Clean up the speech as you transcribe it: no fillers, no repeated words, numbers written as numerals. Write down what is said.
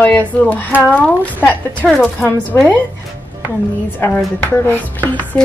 His little house that the turtle comes with. And these are the turtle's pieces.